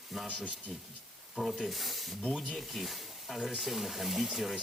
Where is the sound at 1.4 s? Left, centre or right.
Centre.